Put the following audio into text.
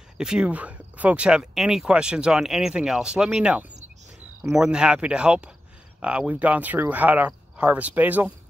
If you folks have any questions on anything else, let me know. I'm more than happy to help. We've gone through how to harvest basil.